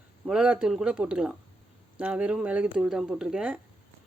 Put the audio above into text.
மிளகாத்தூள் கூட போட்டுக்கலாம். நான் வெறும் மிளகுத்தூள் தான் போட்டிருக்கேன்.